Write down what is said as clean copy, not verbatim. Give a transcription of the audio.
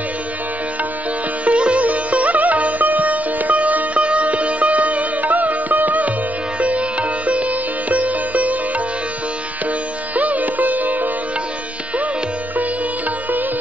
(no speech)